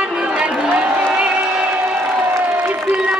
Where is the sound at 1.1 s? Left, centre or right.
Centre.